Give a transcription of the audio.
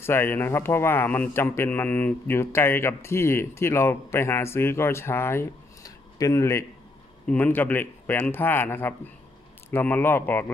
ใส่นะครับ เพราะว่ามันจำเป็นมันอยู่ไกลกับที่ที่เราไปหาซื้อก็ใช้ เป็นเหล็ก เหมือนกับเหล็กแขวนผ้านะครับ เรามาลอกออก